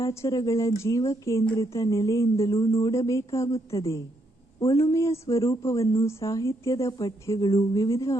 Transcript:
ಚರಾಚರಗಳ ಜೀವ ಕೇಂದ್ರಿತ ನೆಲೆಯಿಂದಲೂ ನೋಡಬೇಕಾಗುತ್ತದೆ. ಒಲುಮೆಯ ಸ್ವರೂಪವನ್ನು ಸಾಹಿತ್ಯದ ಪಠ್ಯಗಳು ವಿವಿಧ.